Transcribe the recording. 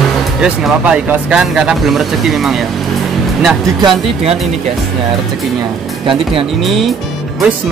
Yes, nggak apa-apa, ikhlaskan karena belum rezeki memang ya. Nah, diganti dengan ini guys ya, rezekinya. Diganti dengan ini, wis.